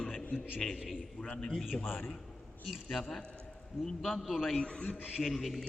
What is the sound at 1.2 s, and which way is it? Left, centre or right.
Speech, left.